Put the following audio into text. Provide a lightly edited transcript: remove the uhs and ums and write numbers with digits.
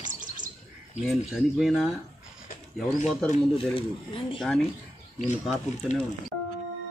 నేను చనిపోయినా ఎవరు పోతారో ముందు తెలియదు, కానీ నిన్ను కాపాడుతూనే ఉంటాను.